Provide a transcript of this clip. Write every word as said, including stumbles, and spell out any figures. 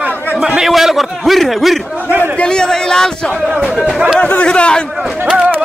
Ma i weelo korta. Wir wir. Nabadgelyada ilaalsha. Dadka daacin.